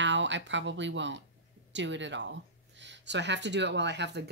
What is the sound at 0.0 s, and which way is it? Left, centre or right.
Speech, right.